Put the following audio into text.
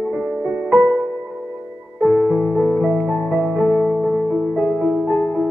(no speech)